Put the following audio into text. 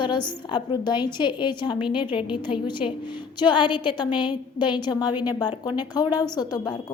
સરસ આપણું દહીં છે એ જામીને રેડી થયું છે. જો આ રીતે તમે દહીં જમાવીને બાળકોને ખવડાવશો તો બાળકો